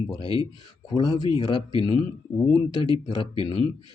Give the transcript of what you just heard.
பொறை குளவி இறப்பினும் ஊன்தடி பிறப்பினும்.